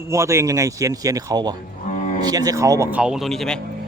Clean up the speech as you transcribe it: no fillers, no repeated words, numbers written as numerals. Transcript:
งัวตัวเองยังไงเขียนให้เขาบ่ เขียนใส่เขาบ่เขาตรงนี้ใช่ไหม?